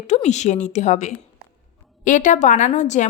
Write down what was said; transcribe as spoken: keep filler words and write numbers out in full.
একটু মিশিয়ে নিতে হবে। এটা বানানো যেমন।